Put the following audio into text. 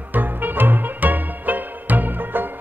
(no speech)